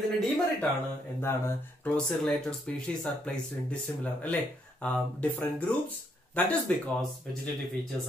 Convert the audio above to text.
ഇതിന്റെ demerit ആണ് എന്താണ്? Close related species are placed in dissimilar, അല്ലെ, different groups. That is because vegetative features.